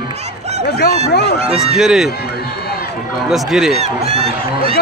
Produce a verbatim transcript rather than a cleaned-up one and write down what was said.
Let's go, bro. Let's get it. Let's get it.